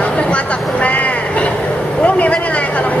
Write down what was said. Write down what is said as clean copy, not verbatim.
มาจากคุณแม่ รูปนี้เป็นยังไงคะน้อง